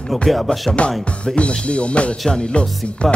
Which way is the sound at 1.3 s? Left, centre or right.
Left.